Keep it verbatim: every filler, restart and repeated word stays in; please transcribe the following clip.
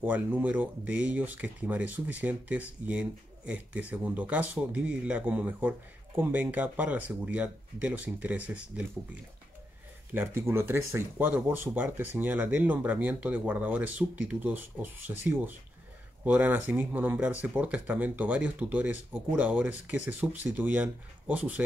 O al número de ellos que estimare suficientes, y en este segundo caso dividirla como mejor convenga para la seguridad de los intereses del pupilo. El artículo trescientos sesenta y cuatro, por su parte, señala del nombramiento de guardadores sustitutos o sucesivos. Podrán asimismo nombrarse por testamento varios tutores o curadores que se sustituyan o sucedan.